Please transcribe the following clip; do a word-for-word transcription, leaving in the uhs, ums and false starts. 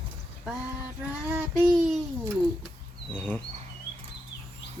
ปลาร้าปิ้ง อือฮึ